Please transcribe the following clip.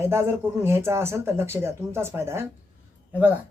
फायदा जर करून घ्यायचा असेल तर लक्ष द्या, तुमचाच फायदा आहे. हे बघा.